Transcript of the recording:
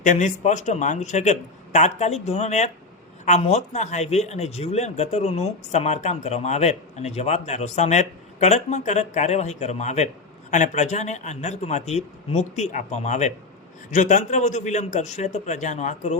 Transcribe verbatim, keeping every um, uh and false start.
તેમની સ્પષ્ટ માંગ છે કે તાત્કાલિક ધોરણે આ મોતના હાઈવે અને જીવલેણ ગટરોનું સમારકામ કરવામાં આવે અને જવાબદારો સામે કડકમાં કડક કાર્યવાહી કરવામાં આવે અને પ્રજાને આ નર્કમાંથી મુક્તિ આપવામાં આવે. જો તંત્ર વધુ વિલંબ કરશે તો પ્રજાનો આક્રોશ.